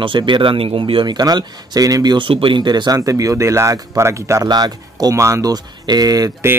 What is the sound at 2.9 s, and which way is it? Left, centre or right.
Speech, right.